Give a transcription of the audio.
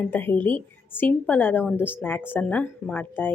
ಅಂತ ಹೇಳಿ ಸಿಂಪಲ್ ಆದ ಒಂದು ಸ್ನ್ಯಾಕ್ಸನ್ನು ಮಾಡ್ತಾ.